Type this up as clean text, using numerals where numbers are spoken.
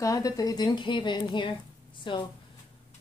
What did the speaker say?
God that they didn't cave in here. So.